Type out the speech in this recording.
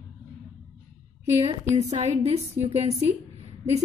Here inside this you can see this